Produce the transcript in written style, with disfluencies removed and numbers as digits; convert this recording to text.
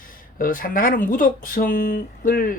산나가는 무독성을